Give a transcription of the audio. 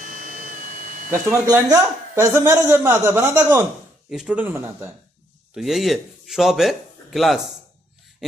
Customer client का पैसा मेरे जेब में आता है, बनाता कौन? स्टूडेंट बनाता है। तो यही है, शॉप है क्लास।